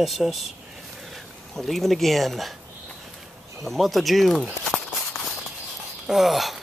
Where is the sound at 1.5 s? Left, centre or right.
Centre.